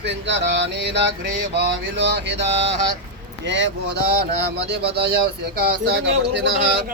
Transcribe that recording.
पिञ्जरा नीलग्रीवा विलोहिताः ये बोधानामधिपतयः शिखासकवर्तिनः।